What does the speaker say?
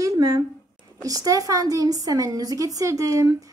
Değil mi? İşte efendim, size menünüzü getirdim.